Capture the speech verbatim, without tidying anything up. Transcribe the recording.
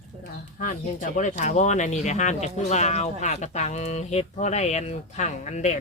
ห้านเพิ่นก็บ่ได้ถาวรอันนี้แต่ห้านก็คือว่าเอาผ้ากระตังเฮ็ดพอได้อันขังอันแดด